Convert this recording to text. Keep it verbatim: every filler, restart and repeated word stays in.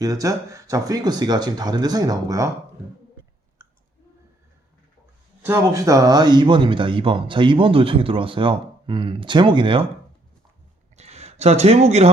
이해됐지? 자, frequency가 지금 다른 대상이 나온 거야. 자, 봅시다. 이 번입니다. 이 번. 자, 이 번도 요청이 들어왔어요. 음, 제목이네요. 자, 제목이라.